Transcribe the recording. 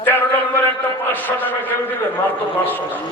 13 নম্বরে একটা 500 টাকা কেউ দিবে? মাত্র 500 টাকা।